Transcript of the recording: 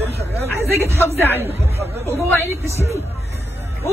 عايزاكي تحافظي عليه وجوه عينك تشيليه.